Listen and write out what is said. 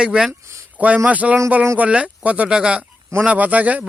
দেখবেন কয় মাস লালন পালন করলে কত টাকা মুনাফা থাকে।